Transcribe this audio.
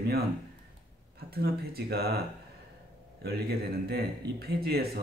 되면 파트너 페이지가 열리게 되는데 이 페이지에서.